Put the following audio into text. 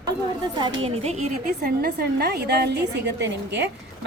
All over the sari ಏನಿದೆ, ಈ ರೀತಿ ಸಣ್ಣ ಸಣ್ಣ ಇದರಲ್ಲಿ ಸಿಗುತ್ತೆ ನಿಮಗೆ.